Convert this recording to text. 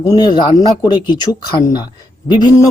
আগুনে রান্না করে কিছু খান না। বিভিন্ন।